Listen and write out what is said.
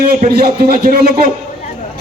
పెళ్లి చేస్తున్నా చెల్లెళ్ళకు.